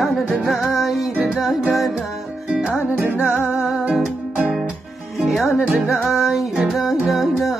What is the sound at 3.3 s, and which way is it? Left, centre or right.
Music, left.